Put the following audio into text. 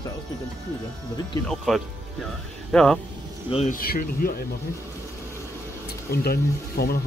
Der Ausblick ganz cool, gell? Und der Wind geht auch gerade. Ja. Ja. Wir werden jetzt schön Rührei machen. Und dann fahren wir nach